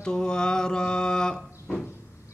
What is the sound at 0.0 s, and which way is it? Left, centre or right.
Mantra, centre.